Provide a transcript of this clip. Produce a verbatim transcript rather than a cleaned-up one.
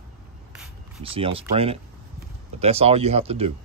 You see I'm spraying it, but that's all you have to do.